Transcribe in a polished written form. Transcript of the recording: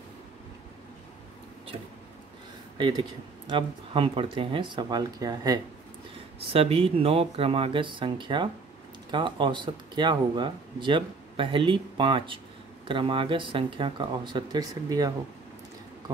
चलिए आइए देखिए, अब हम पढ़ते हैं सवाल क्या है। सभी 9 क्रमागत संख्या का औसत क्या होगा जब पहली 5 क्रमागत संख्या का औसत 63 दिया हो।